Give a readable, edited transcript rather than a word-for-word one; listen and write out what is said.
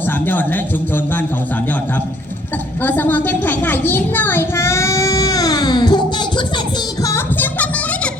สามยอดและชุมชนบ้านเขาสามยอดครับ อสมเข้มแข็งค่ะ ยิ้มหน่อยค่ะ ถูกใจชุดแฟนซีขอเสียงปรบมือให้กับ